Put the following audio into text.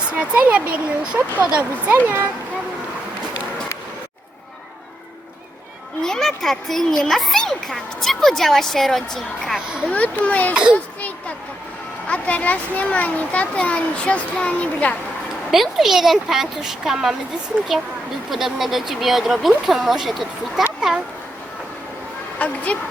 Stracenia, biegnę szybko, do widzenia. Nie ma taty, nie ma synka. Gdzie podziała się rodzinka? Były tu moje siostry i tata, a teraz nie ma ani taty, ani siostry, ani brata. Był tu jeden pan, co szuka mamy ze synkiem. Był podobny do ciebie odrobinkę, może to twój tata. A gdzie